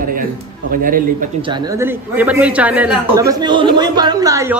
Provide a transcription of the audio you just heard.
Yan. O kunyari, lipat yung channel. O dali, lipat mo yung channel. Labas mo yung ulo mo yung parang lion.